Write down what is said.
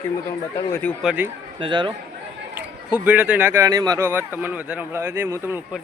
હું તમને બતાડું હજી ઉપરથી નજારો. ખૂબ ભીડ હતી, એના કારણે મારો અવાજ તમને વધારે સંભળાવે નહીં. હું તમને ઉપર.